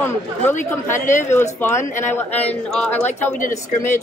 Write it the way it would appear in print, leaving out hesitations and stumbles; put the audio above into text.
Really competitive. It was fun, and I liked how we did a scrimmage.